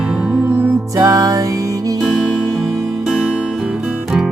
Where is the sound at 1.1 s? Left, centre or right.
Right.